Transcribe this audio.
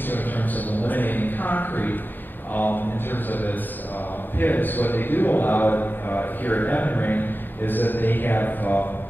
In terms of eliminating concrete, in terms of its PIDs, what they do allow here at Evanrain is that they have